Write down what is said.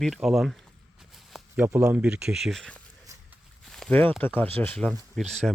Bir alan, yapılan bir keşif veyahut da karşılaşılan bir